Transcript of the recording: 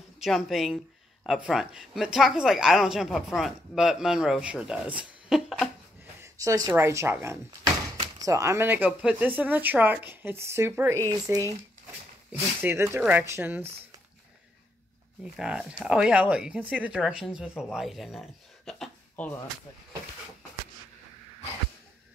Jumping up front. Tonka's like, I don't jump up front, but Monroe sure does. She likes to ride shotgun. So I'm going to go put this in the truck. It's super easy. You can see the directions. You got, oh yeah, look, you can see the directions with the light in it. Hold on a second.